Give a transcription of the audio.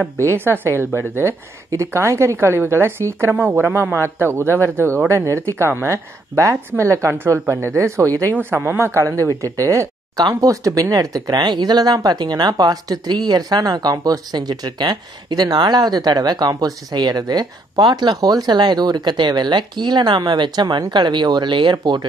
பேஸாக செயல்படுது. இது காய்கறி கழிவுகளை சீக்கிரமாக உரமாக மாற்ற உதவுறதோட நிறுத்திக்காம பேட் ஸ்மெல்லை கண்ட்ரோல் பண்ணுது. ஸோ இதையும் சமமாக கலந்து விட்டுட்டு காம்போஸ்ட் பின் எடுத்துக்கிறேன். இதில் தான் பார்த்தீங்கன்னா பாஸ்ட் 3 இயர்ஸாக நான் காம்போஸ்ட் செஞ்சிட்ருக்கேன். இது 4வது தடவை காம்போஸ்ட் செய்யறது. பாட்டில் ஹோல்ஸ் எல்லாம் எதுவும் இருக்க தேவையில்லை. கீழே நாம் வச்ச மண் கலவையை ஒரு லேயர் போட்டு.